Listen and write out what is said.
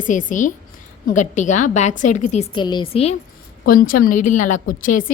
వేసేసి గట్టిగా బ్యాక్ సైడ్కి తీసుకెళ్ళేసి కొంచెం నీడిల్ని అలా కుచ్చేసి.